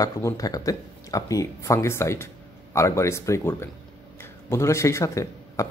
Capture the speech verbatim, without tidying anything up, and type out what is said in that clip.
আক্রমণ ঠেকাতে আপনি ফাঙ্গিসাইড আরেকবার স্প্রে করবেন। বন্ধুরা, সেই সাথে।